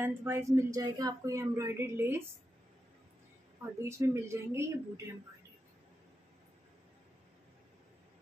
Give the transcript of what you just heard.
Length wise मिल जाएगा आपको ये एम्ब्रॉयडर्ड लेस और बीच में मिल जाएंगे ये बूटे एम्ब्रॉयडर्ड।